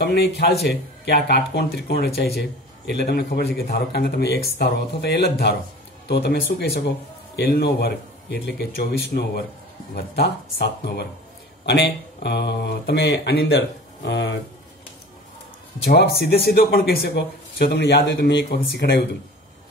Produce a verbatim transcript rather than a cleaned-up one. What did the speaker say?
તમને ખ્યાલ છે કે આ કાટકોણ ત્રિકોણ રચાય છે, એટલે તમને ખબર છે કે ધારો કે આને તમે એક્સ ધારો અથવા તો એલ જ ધારો, તો તમે શું કહી શકો? એલ નો વર્ગ એટલે કે ચોવીસ નો વર્ગ વત્તા સાત નો વર્ગ. અને તમે આની અંદર જવાબ સીધે સીધો પણ કહી શકો. જો તમને યાદ હોય તો મેં એક વખત શીખડાયું હતું.